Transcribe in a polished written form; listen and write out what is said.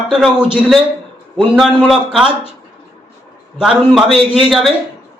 ডাক্তারবাবু জিতলে উন্নয়নমূলক কাজ দারুণভাবে এগিয়ে যাবে।